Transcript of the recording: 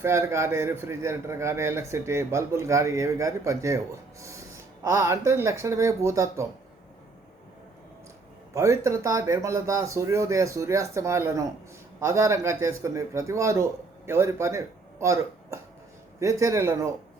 Fan కానీ, refrigerator కానీ, electricity బల్బులు కానీ ఏవి కానీ పనిచేయవు. ఆ అంటని లక్షణమే భూతత్వం. పవిత్రత, నిర్మలత, సూర్యోదయ సూర్యాస్తమాలను ఆధారంగా చేసుకుని ప్రతివారు ఎవరి పని వారు దినచర్యలను.